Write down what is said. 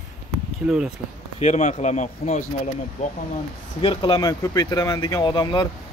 Kelaverasizlar. Ferma qilaman, xunojini olaman, boqaman, sigir qilaman, ko'paytiraman degan odamlar.